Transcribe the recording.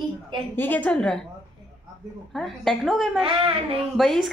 ये क्या चल रहा है? हाँ, टेक्नो गेमर। नहीं। भाई।